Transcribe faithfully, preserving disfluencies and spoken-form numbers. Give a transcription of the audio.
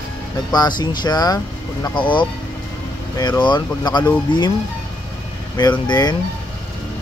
Nagpassing siya. Pag naka-off, meron. Pag naka-low beam, meron din.